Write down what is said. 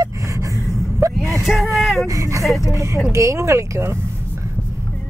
Game കളിക്കുവാണ്.